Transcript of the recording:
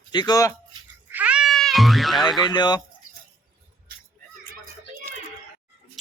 ચીકુ, હાય કહી દો.